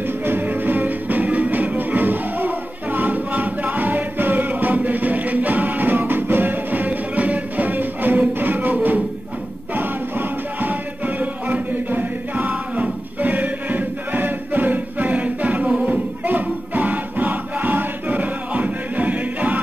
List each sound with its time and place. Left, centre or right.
0.0 s music: right